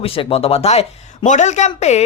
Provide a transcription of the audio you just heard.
Abhishek Bandyopadhyay. Model ক্যাম্পে।